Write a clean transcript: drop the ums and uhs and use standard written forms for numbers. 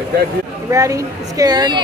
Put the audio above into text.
You ready? You scared?